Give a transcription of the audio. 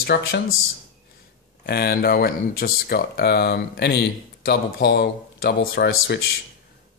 Instructions, and I went and just got any double pole, double throw switch.